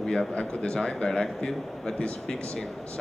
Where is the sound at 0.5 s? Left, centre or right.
Centre.